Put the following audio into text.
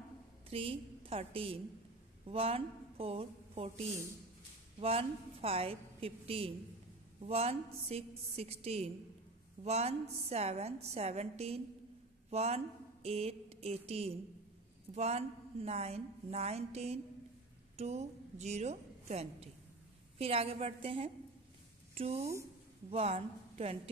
3 13, 1 4 14, 1 5 15, 1 6 16, 1 7 17, 1 8 18, 1 9 19, 2 0 20। फिर आगे बढ़ते हैं। 2 1 20।